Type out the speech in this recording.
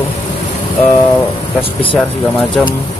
tes PCR segala macam.